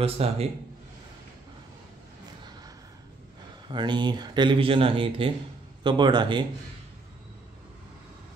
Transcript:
व्यवस्था आहे आणि टेलिव्हिजन आहे इथे, कबर्ड आहे.